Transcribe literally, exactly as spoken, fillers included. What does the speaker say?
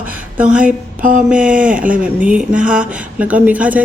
ต้องให้พ่อแม่อะไรแบบนี้นะคะ แล้วก็มีค่าใช้